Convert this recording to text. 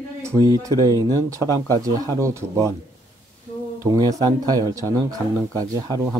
V트레인은 철암까지 하루 2번, 동해 산타 열차는 강릉까지 하루 한